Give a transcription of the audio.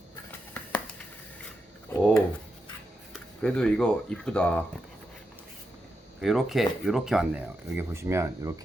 오, 그래도 이거 이쁘다. 요렇게 왔네요. 여기 보시면 요렇게.